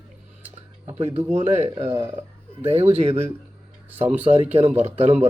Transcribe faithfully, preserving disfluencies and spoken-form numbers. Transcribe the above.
അപ്പോൾ ഇതുപോലെ ആ, ദയവ് ചെയ്ത് സംസാരിക്കാനും വർത്തമാനം.